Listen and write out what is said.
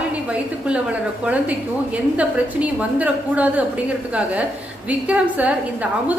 வயிற்றுக்குள்ள வளர்ற குழந்தைக்கும் எந்த பிரச்சனையும் வந்துடக்கூடாது அப்படிங்கிறதுக்காக விக்ரம் சார் இந்த அமுதா.